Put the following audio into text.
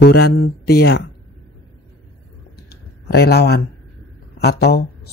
Volunteer, relawan atau.